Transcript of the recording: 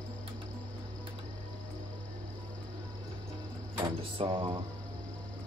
Van der Sar.